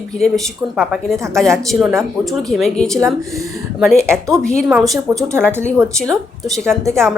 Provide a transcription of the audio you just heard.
ভিড়ে বেশিক্ষণ পাপাকে নিয়ে থাকা যাচ্ছিল না, প্রচুর ঘেমে গিয়েছিলাম, মানে এত ভিড়, মানুষের প্রচুর ঠেলাঠেলি হচ্ছিল। তো সেখান থেকে আমরা